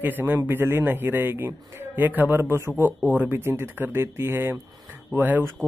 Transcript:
के समय बिजली नहीं रहेगी। यह खबर बसु को और भी चिंतित कर देती है। वह उसको।